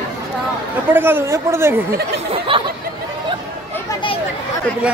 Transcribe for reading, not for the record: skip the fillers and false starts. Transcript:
ଏପଟେ ଏପଟେ ଦେଖ।